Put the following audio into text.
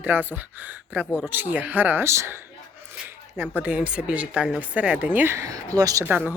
Відразу праворуч є гараж. Йдемо подивимося більш детально всередині. Площа даного